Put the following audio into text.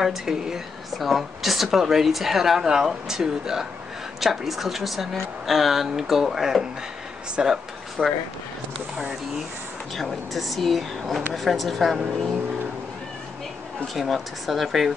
Party. So just about ready to head on out to the Japanese Cultural Center and go and set up for the party. Can't wait to see all my friends and family who came out to celebrate.